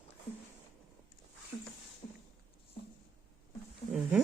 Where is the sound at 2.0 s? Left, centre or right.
Left.